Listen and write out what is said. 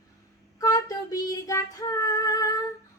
কত বীর গাথা।